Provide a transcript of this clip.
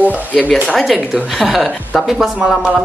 ya biasa aja gitu. Tapi pas malam-malam.